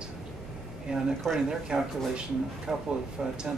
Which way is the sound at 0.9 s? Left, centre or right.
Centre.